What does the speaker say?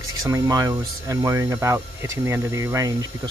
Something miles and worrying about hitting the end of the range because